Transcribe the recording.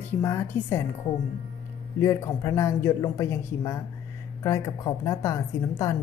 หิมะที่แสนคม เลือดของพระนางหยดลงไปยังหิมะ ใกล้กับขอบหน้าต่างสีน้ำตาล